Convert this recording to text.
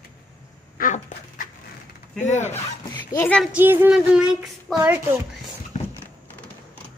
आप ये सब चीज में तो मैं एक्सपर्ट हूँ।